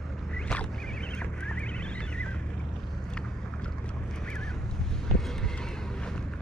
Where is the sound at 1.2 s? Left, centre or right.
Left.